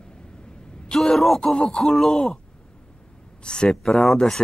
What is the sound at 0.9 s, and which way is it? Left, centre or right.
Speech, centre.